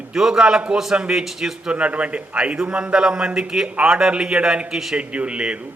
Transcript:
ఉద్యోగాల కోసం వేచి చూస్తున్నటువంటి 500 మందికి ఆర్డర్లు ఇవ్వడానికి షెడ్యూల్ లేదు.